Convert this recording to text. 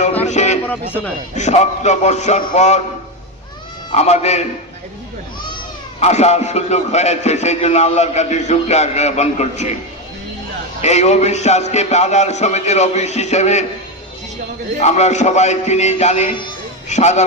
অফিসে 17 বছর পর আমাদের আসার সুযোগ হয়েছে, সেই জন্য আল্লাহর কাছে শুকরিয়া জ্ঞাপন করছি। এই অফিস আজকে বাজার সমিতির অফিস হিসেবে আমরা সবাই চিনি, জানি। সাধারণ।